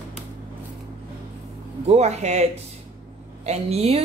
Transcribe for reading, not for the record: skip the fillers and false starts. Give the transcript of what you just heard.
Go ahead and use.